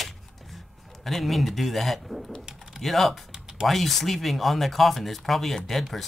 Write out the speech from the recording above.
I didn't mean to do that. Get up. Why are you sleeping on the coffin? There's probably a dead person.